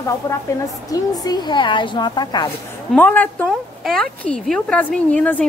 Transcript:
Por apenas R$ 15 no atacado. Moletom é aqui, viu? Para as meninas em